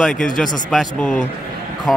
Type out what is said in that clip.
Like it's just a splashable card.